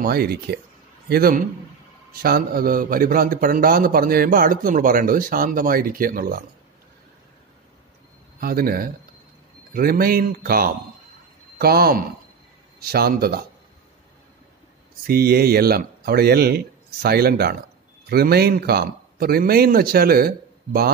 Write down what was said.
ശാന്തമായിരിക്കുക. ഇതും അത് പരിഭ്രാന്തിപ്പെടണ്ട എന്ന് പറഞ്ഞു കഴിയുമ്പോൾ അടുത്ത് നമ്മൾ പറയേണ്ടത് ശാന്തമായിരിക്കുക എന്നുള്ളതാണ്. അതിന് remain calm, calm ശാന്തത, CALM, അവിടെ L silent ആണ്. Remain calm. ഇപ്പം റിമൈൻ എന്ന് വെച്ചാൽ.